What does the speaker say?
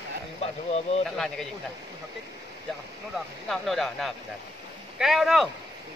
Bạn thua bơ. Nak nanya ke jing. Ya. No dah. No dah, nah. Keo no.